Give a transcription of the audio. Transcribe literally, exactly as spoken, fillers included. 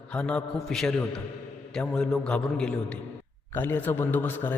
हा नाग खूप विषारी होता, त्यामुळे लोक घाबरून गेले होते. कालियाचा बंदोबस्त करायचा.